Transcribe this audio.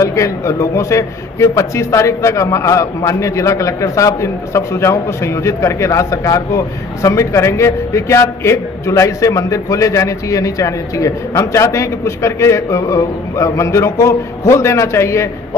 के लोगों से कि 25 तारीख तक माननीय जिला कलेक्टर साहब इन सब सुझावों को संयोजित करके राज्य सरकार को सबमिट करेंगे कि क्या 1 जुलाई से मंदिर खोले जाने चाहिए, नहीं जाने चाहिए। हम चाहते हैं कि पुष्कर के मंदिरों को खोल देना चाहिए।